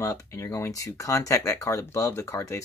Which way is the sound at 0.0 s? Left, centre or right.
Left.